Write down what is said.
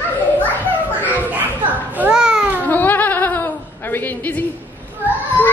Wow. Wow. Are we getting dizzy?